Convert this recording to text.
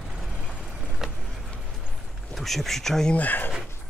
Tu się przyczaimy.